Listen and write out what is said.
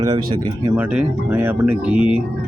સળગાવી શકે એ માટે અહીંયા આપણને ઘી.